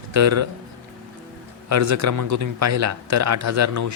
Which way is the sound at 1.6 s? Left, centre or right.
Right.